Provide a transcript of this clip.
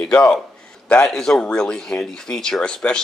You go. That is a really handy feature, especially.